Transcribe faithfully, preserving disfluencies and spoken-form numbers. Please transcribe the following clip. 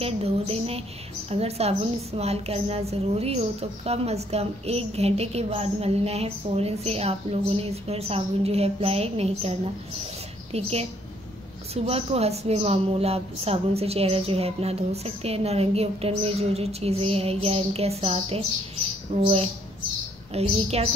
धो देना है। अगर साबुन इस्तेमाल करना ज़रूरी हो तो कम अज़ कम एक घंटे के बाद मलना है, फ़ौरन से आप लोगों ने इस पर साबुन जो है अप्लाई नहीं करना, ठीक है। सुबह को हस्ब मामूल आप साबुन से चेहरा जो है अपना धो सकते हैं। नारंगी उबटन में जो जो चीज़ें हैं या इनके असरात हैं वो है। ये क्या।